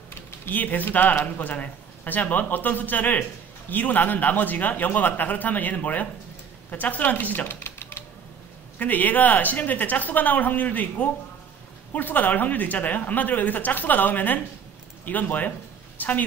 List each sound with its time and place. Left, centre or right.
0.5 s speech: left
7.4 s typewriter: left
8.7 s speech: left